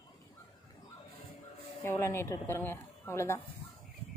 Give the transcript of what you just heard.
எவ்வளோ நீட்டு இருக்கு பாருங்கள், அவ்வளோதான்.